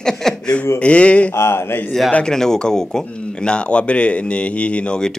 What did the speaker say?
Nĩguo. Ĩĩ. Ah, nice. Yeah. Ndakena nĩ gũka gũkũ. Na wa mbere nĩ hihi no.